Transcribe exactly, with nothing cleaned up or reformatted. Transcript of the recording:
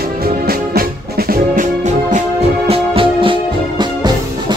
(no speech)